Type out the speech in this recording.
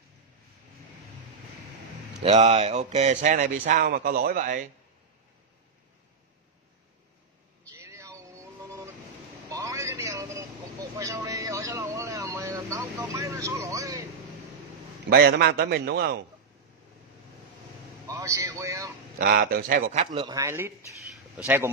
Rồi, ok, xe này bị sao mà có lỗi vậy? Chị đi bỏ mấy cái đèn cục cục vào sau đi, ở salon đó là mà nó có mấy nó số lỗi. Bây giờ nó mang tới mình đúng không? Xe của em. À, tưởng xe của khách lượng 2 lít. Xe của